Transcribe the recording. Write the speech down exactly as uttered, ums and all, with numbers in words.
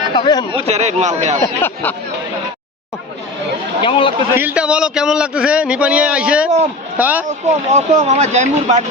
খাবেন? কেমন লাগতেছে? ফিলটা বলো, কেমন লাগতেছে নিপানিয়ে আইসে? হ্যাঁ। অসম অসম, আমার জাইমুর।